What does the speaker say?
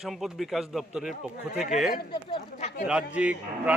সম্পদ বিকাশ দপ্তরের পক্ষ থেকে রাজ্যিক প্রাণী।